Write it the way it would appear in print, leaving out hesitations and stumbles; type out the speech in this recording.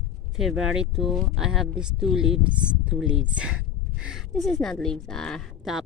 February 2, I have these two leaves. Two leaves. This is not leaves, top.